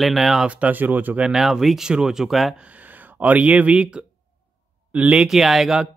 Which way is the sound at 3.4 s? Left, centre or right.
Right.